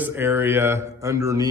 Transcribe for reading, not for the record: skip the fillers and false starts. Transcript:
This area underneath.